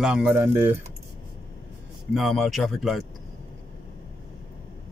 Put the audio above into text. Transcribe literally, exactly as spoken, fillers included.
Longer than the normal traffic light.